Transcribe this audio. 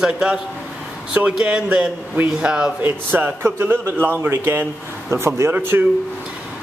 Like that. So again, then we have, it's cooked a little bit longer again than from the other two.